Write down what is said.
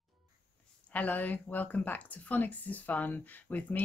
Hello, welcome back to Phonics is Fun with me,